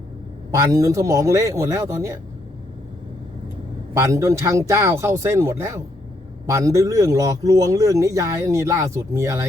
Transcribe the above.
ปั่นจนสมองเละหมดแล้วตอนเนี้ย ปั่นจนชังเจ้าเข้าเส้นหมดแล้ว ปั่นด้วยเรื่องหลอกลวงเรื่องนิยายอันนี้ล่าสุดมีอะไร